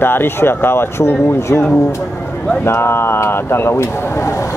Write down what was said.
Matayarisho ya kahawa chungu, njugu na tangawizi.